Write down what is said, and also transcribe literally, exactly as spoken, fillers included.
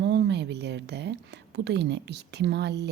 Olmayabilir de. Bu da yine ihtimalli.